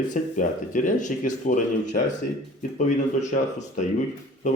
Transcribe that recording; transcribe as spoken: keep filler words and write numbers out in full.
тридцять п'ять. Ті речі, які створені в часі, відповідно до часу, стають.